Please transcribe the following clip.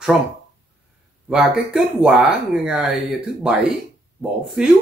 Trump. Và cái kết quả ngày thứ Bảy bỏ phiếu.